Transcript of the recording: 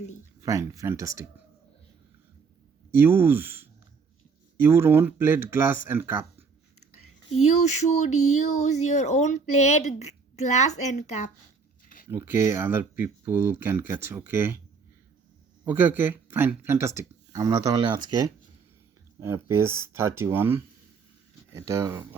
Fine, fantastic. Use your own plate, glass and cup. You should use your own plate, glass and cup. Okay, other people can catch. Okay, fine, fantastic. আমরা তাহলে আজকে page 31 এটা।